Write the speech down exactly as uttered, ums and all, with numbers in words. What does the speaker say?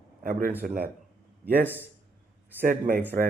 அப்படின்னு சொன்னார். Yes, said my friend.